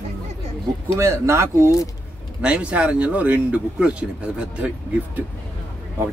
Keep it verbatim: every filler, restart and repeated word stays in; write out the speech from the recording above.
Book మీద నాకు నైమిశారణ్యంలో రెండు బుక్కులు వచ్చినాయి, పెద్ద పెద్ద గిఫ్ట్. ఒకటి.